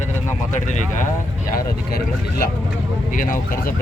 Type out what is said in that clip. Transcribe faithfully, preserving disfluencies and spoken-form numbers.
ನಾವು ಮಾತಾಡಿದ್ದೀವಿ. ಈಗ ಯಾರು ಅಧಿಕಾರಿಗಳಲ್ಲಿ ಇಲ್ಲ. ಈಗ ನಾವು ಕರ್ಜ.